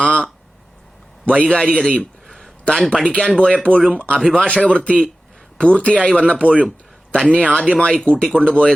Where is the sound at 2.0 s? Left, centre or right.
Centre.